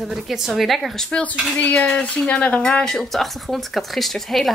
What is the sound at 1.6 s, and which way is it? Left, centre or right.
Speech, centre.